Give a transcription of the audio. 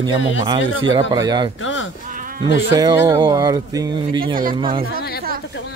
Veníamos mal, si era para allá. Museo Artín Viña del Mar.